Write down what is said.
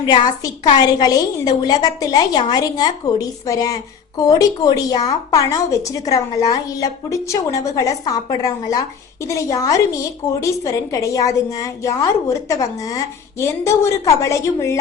ராசிக்காரர்களே, இந்த உலகத்துல யாருங்க கோடீஸ்வரன்? கோடி கோடியா பணம் வச்சிருக்கிறவங்களா, இல்ல பிடிச்ச உணவுகளை சாப்பிட்றவங்களா? இதுல யாருமே கோடீஸ்வரன் கிடையாதுங்க. யார் ஒருத்தவங்க எந்த ஒரு கவலையும்.